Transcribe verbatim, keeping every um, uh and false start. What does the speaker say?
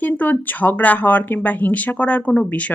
কিন্তু ঝগড়া হওয়ার কিংবা হিংসা করার কোনো বিষয়।